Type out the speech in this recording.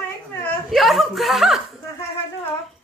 Ikke med. Jo, du gør. Nej, hold nu op.